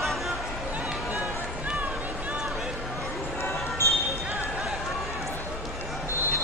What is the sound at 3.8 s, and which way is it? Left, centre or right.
Basketball bounce, left.